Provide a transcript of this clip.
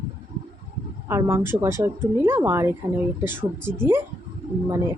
আর মাংস কষাও একটু নিলাম, আর এখানে ওই একটা সবজি দিয়ে মানে।